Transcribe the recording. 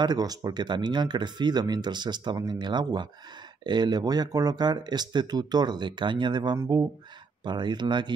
Largos, porque también han crecido mientras estaban en el agua. Le voy a colocar este tutor de caña de bambú para irla.